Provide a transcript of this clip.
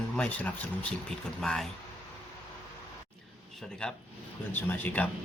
ไม่สนับสนุนสิ่งผิดกฎหมาย สวัสดีครับ เพื่อนสมาชิกครับ